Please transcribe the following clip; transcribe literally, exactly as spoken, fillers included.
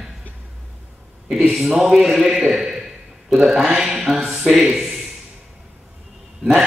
It is no way related to the time and space.